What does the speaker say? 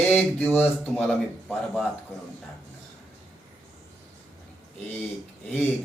एक दिवस तुम्हाला मी बर्बाद करून टाकणार. एक एक.